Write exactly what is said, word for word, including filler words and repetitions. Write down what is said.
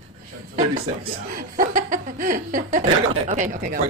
Thirty-six. Okay, okay, go.